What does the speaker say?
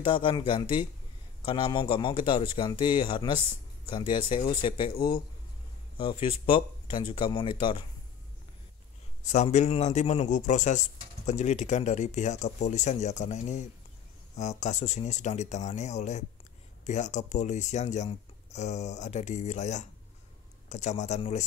Kita akan ganti, karena mau nggak mau kita harus ganti harness, ganti ECU, CPU, fuse box, dan juga monitor. Sambil nanti menunggu proses penyelidikan dari pihak kepolisian ya, karena ini kasus ini sedang ditangani oleh pihak kepolisian yang ada di wilayah Kecamatan Nulis.